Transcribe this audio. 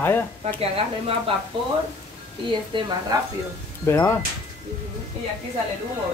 Para que agarre más vapor y esté más rápido. ¿Verdad? Y aquí sale el humo.